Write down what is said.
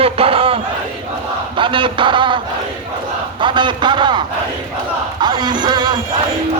কারা? ডানে কারা? বামে কারা? আইসে।